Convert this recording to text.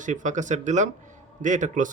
ফাঁকা সেট দিলাম, দিয়ে এটা ক্লোজ।